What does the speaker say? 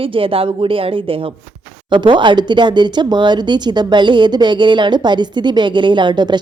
ജേതാവ് കൂടിയാണ് ഇദ്ദേഹം. അപ്പോൾ അടുത്തിടെ അന്തരിച്ച മാരുതി ചിദംപള്ളി ഏത് മേഖലയിലാണ്? പരിസ്ഥിതി മേഖലയിലാണ് കേട്ടോ.